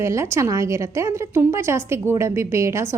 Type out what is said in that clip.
ಎಲ್ಲ ಚೆನ್ನಾಗಿರುತ್ತೆ. ಅಂದರೆ ತುಂಬ ಜಾಸ್ತಿ ಗೋಡಂಬಿ ಬೇಡ.